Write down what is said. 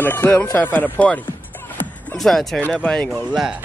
In the club, I'm trying to find a party. I'm trying to turn up, I ain't going to lie.